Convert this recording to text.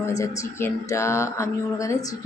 হয়েছে। চিকেনটা আমি ওর ওখানে চিকেন।